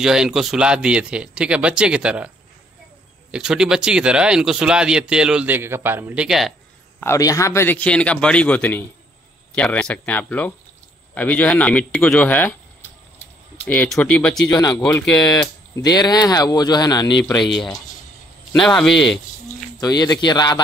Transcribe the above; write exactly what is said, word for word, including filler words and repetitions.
जो है इनको सुला दिए थे, ठीक है, बच्चे की तरह, एक छोटी बच्ची की तरह इनको सुला दिए तेल उल दे के कपार में, ठीक है। और यहाँ पे देखिए इनका बड़ी गोतनी क्या कर सकते हैं आप लोग। अभी जो है ना मिट्टी को जो है ये छोटी बच्ची जो है ना घोल के दे रहे हैं, वो जो है ना नीप रही है, नहीं भाभी। तो ये देखिए राधा।